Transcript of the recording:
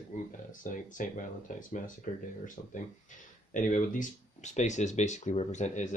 Saint Valentine's Massacre Day or something. Anyway, what these spaces basically represent is